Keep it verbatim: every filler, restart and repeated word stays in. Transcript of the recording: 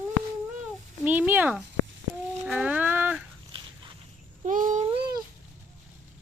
മീമിയോ? ആ.